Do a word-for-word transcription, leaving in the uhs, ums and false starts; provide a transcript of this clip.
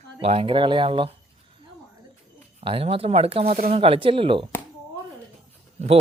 ഭയങ്കര കളിയാണല്ലോ. അതിന് മാത്രം മടുക്കാൻ മാത്രമൊന്നും കളിച്ചില്ലല്ലോ.